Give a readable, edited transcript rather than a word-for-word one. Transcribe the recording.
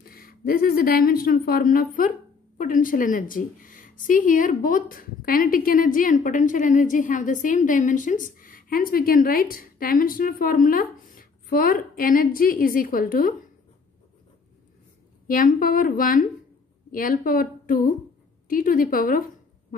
This is the dimensional formula for potential energy. See here, both kinetic energy and potential energy have the same dimensions. Hence we can write dimensional formula for energy is equal to m power 1 L power 2 T to the power of